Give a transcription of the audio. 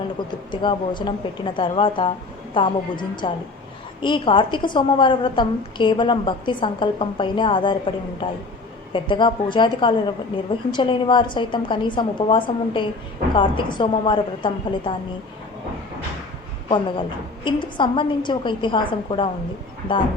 తృప్తిగా భోజనం పెట్టిన తర్వాత తాము భుజించాలి. ఈ కార్తీక సోమవార వ్రతం కేవలం భక్తి సంకల్పంపైనే ఆధారపడి ఉంటాయి. పెద్దగా పూజాధికారులు నిర్వహించలేని వారు సైతం కనీసం ఉపవాసం ఉంటే కార్తీక సోమవార వ్రతం ఫలితాన్ని పొందగలరు. ఇందుకు సంబంధించి ఒక ఇతిహాసం కూడా ఉంది. దాన్ని.